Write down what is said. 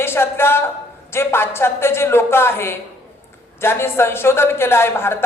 देशातल्या जे पाश्चात्य जे लोक आहे, ज्यांनी संशोधन केलं आहे भारतात.